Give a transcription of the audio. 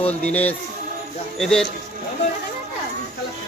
দীনেশ, এদের।